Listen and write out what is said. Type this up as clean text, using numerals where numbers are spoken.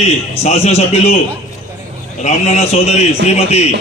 శాసనసభ్యులు రామనాన్న సోదరి శ్రీమతి.